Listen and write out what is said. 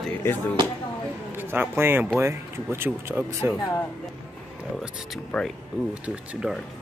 This dude. Stop playing, boy. What your ugly self? Oh, it's too bright. Ooh, it's too dark.